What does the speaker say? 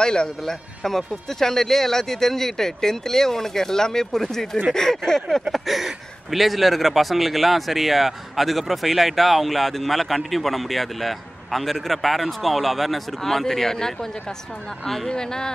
Oil ஆகுதுல்ல, நம்ம 5th ஸ்டாண்டர்ட்லேயே எல்லாத்தையும் தெரிஞ்சுக்கிட்டு 10thலேயே உனக்கு எல்லாமே புரிஞ்சுக்கிட்டு. வில்லேஜில் இருக்கிற பசங்களுக்கெல்லாம் சரி, அதுக்கப்புறம் ஃபெயில் ஆகிட்டா அவங்கள அதுக்கு மேலே கண்டினியூ பண்ண முடியாதுல்ல. அங்கே இருக்கிற பேரண்ட்ஸ்க்கும் அவ்வளோ அவேர்னஸ் இருக்குமான்னு தெரியாது. கொஞ்சம் கஷ்டம் தான். அது வேணா.